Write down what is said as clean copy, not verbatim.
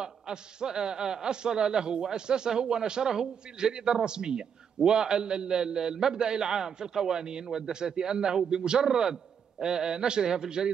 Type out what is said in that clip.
أصل له وأسسه ونشره في الجريدة الرسمية. والمبدأ العام في القوانين والدساتير أنه بمجرد نشرها في الجريدة.